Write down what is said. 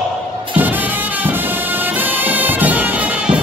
(no speech)